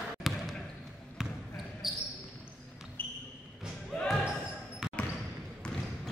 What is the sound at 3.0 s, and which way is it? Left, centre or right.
Basketball bounce, left.